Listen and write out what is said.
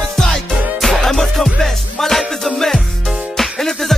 Cycle. I must confess, my life is a mess. And if there's a